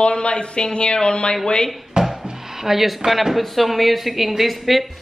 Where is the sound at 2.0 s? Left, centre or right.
Right.